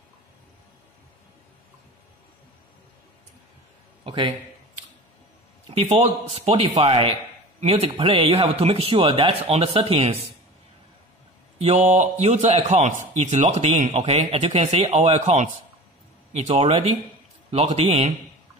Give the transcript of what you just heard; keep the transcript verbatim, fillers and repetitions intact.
Okay. Before Spotify Music Play, you have to make sure that on the settings, your user account is logged in. Okay, as you can see, our account is already logged in.